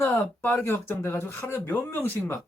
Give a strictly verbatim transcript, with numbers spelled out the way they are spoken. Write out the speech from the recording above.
빠르게 확장돼가지고 하루에 몇 명씩 막.